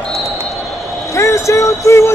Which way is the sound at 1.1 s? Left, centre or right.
Left.